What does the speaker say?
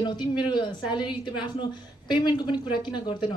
तिमी मेरो स्यालेरी, तिम्रो आफ्नो पेमेन्टको पनि कुरा किन गर्दैनौ?